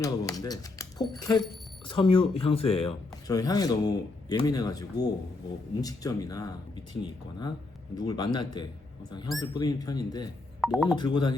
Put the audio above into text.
열어보는데 포켓 섬유 향수예요. 저 향에 너무 예민해가지고 뭐 음식점이나 미팅이 있거나 누굴 만날 때 항상 향수를 뿌리는 편인데 너무 들고 다니는.